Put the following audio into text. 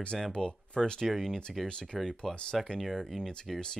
For example, first year you need to get your Security Plus, second year you need to get your